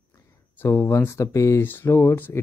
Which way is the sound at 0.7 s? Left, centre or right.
Left.